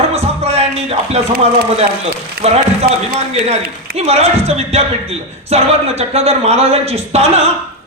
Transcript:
धर्मसंप्रदायांनी आपल्या समाजामध्ये आणलं. मराठीचा अभिमान घेणारी ही मराठीचं विद्यापीठ दिलं. सर्वज्ञ चक्रधर महाराजांची स्थानं.